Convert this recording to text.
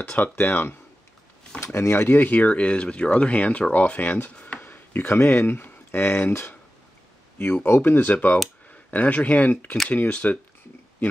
Tuck down. And the idea here is with your other hand or offhand, you come in and you open the Zippo, and as your hand continues to,